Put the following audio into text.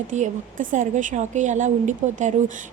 ఒక్కసారిగా షాక్ అయ్యి అలా ఉండిపోతారు.